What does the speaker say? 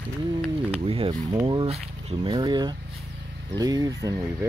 Ooh, we have more plumeria leaves than we've